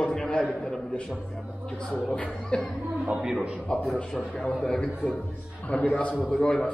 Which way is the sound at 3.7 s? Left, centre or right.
Centre.